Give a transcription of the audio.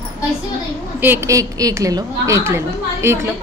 कैसे बनाई? एक एक एक ले लो, एक ले लो, एक लो।